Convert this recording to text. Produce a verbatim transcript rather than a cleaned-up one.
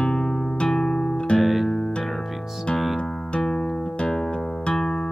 A, then it repeats E.